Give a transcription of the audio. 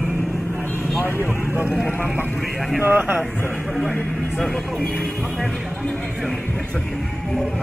How are you?